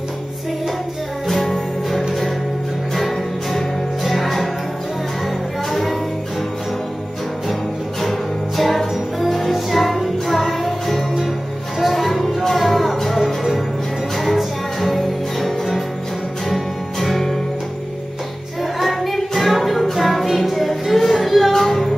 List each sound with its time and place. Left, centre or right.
1.2 s music: centre
5.7 s music: centre
8.0 s music: centre
18.6 s music: centre
21.5 s music: centre